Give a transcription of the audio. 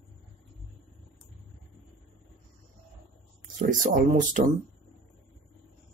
So it's almost done.